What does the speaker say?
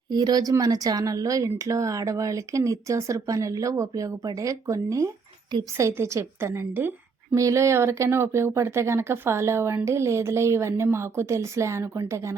ఈరోజు మన ఛానల్లో ఇంట్లో ఆడవాళ్ళకి నిత్యావసర పనుల్లో ఉపయోగపడే కొన్ని టిప్స్ అయితే చెప్తానండి. మీలో ఎవరికైనా ఉపయోగపడితే కనుక ఫాలో అవ్వండి, లేదులే ఇవన్నీ మాకు తెలుసులే అనుకుంటే కనుక.